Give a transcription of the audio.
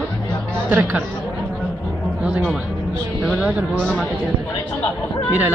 Tres cartas. No tengo más. Es verdad que el juego nada más que tiene tres. Mira, el